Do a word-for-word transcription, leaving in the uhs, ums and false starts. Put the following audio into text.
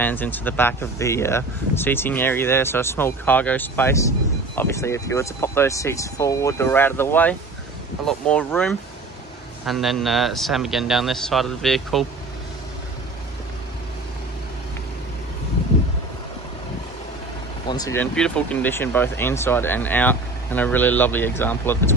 Into the back of the uh, seating area there, so a small cargo space. Obviously, if you were to pop those seats forward or out of the way, a lot more room. And then uh, same again down this side of the vehicle. Once again, beautiful condition both inside and out, and a really lovely example of the